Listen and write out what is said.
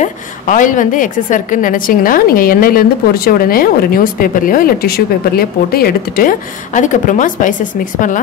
Oil வந்து எக்ஸஸாக இருக்குன்னு நினச்சிங்கன்னா நீங்கள் எண்ணெயிலேருந்து பொரிச்ச உடனே ஒரு நியூஸ் பேப்பர்லேயோ இல்லை டிஷ்யூ பேப்பர்லேயோ போட்டு எடுத்துட்டு அதுக்கப்புறமா ஸ்பைசஸ் மிக்ஸ் பண்ணலாம்.